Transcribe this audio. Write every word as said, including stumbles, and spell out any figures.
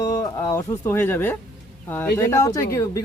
আহ, অসুস্থ হয়ে যাবে। আহ, তো এটা হচ্ছে কি-।